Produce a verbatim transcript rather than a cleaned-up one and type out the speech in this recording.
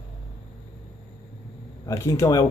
Aqui então é o